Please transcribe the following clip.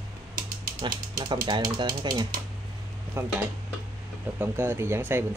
Này, nó không chạy động cơ hết cả nhà, nó không chạy. Trục động cơ thì vẫn xoay bình.